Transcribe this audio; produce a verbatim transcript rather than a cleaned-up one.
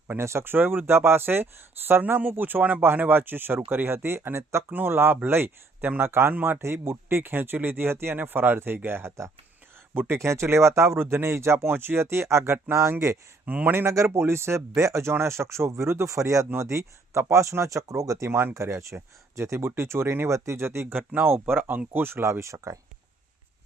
બંને શખ્સોએ વૃદ્ધા પાસે સરનામું પૂછવાના બહાને વાતચીત શરૂ કરી હતી અને તકનો લાભ લઈ તેમના કાનમાંથી બુટ્ટી ખેંચી લીધી હતી અને ફરાર થઈ ગયા હતા. બુટ્ટી ખેંચી લેવાતા વૃદ્ધને ઈજા પહોંચી હતી. આ ઘટના અંગે મણિનગર પોલીસે બે અજાણ્યા શખ્સો વિરુદ્ધ ફરિયાદ નોંધી તપાસના ચક્રો ગતિમાન કર્યા છે, જેથી બુટ્ટી ચોરીની વધતી જતી ઘટનાઓ પર અંકુશ લાવી શકાય.